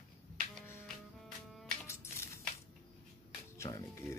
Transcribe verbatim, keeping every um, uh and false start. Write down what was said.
Trying to get